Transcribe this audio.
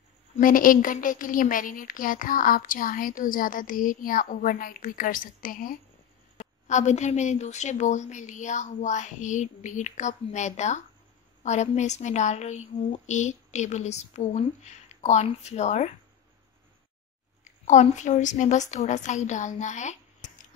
मैंने 1 घंटे के लिए मैरिनेट किया था, आप चाहें तो ज़्यादा देर या ओवरनाइट भी कर सकते हैं। अब इधर मैंने दूसरे बोल में लिया हुआ है 1.5 कप मैदा और अब मैं इसमें डाल रही हूँ 1 table spoon cornflour. Cornflour इसमें बस थोड़ा सा ही डालना है।